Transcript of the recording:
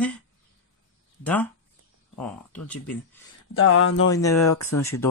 Da? Oh, atunci e bine. Da, noi ne relaxăm și.